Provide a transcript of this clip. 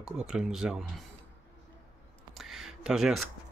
Okręt muzeum. Także jak